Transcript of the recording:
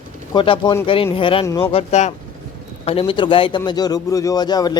ખોટા ફોન કરીને હેરાન ન કરતા. અને મિત્રો, ગાય તમે જો રૂબરૂ જોવા જાવ એટલે.